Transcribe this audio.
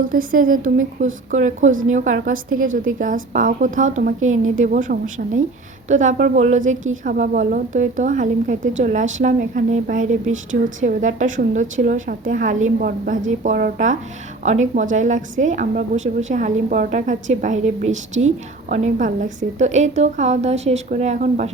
বলতেছে যে তুমি খোঁজ নিও কারো কাছ থেকে, যদি গাছ পাও কোথাও তোমাকে এনে দেবো, সমস্যা নেই। তো তারপর বললো যে কি খাবা বলো। তো এই তো হালিম খাইতে চলে আসলাম। এখানে বাইরে বৃষ্টি হচ্ছে, ওয়েদারটা সুন্দর ছিল, সাথে হালিম, বটভাজি, পরোটা, অনেক মজাই লাগছে। আমরা বসে বসে হালিম পরোটা খাচ্ছি, বাইরে বৃষ্টি, অনেক ভালো লাগছে। তো এই তো খাওয়া দাওয়া শেষ করে এখন বাসা।